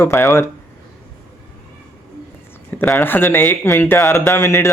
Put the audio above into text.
पायावर. मित्रांनो, अजून 1 मिनटं, अर्धा मिनिट.